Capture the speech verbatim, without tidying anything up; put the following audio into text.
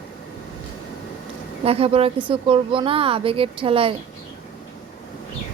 লেখাপড়া কিছু করব না, আবেগের ঠেলায়।